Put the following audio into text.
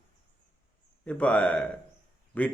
இப்போ.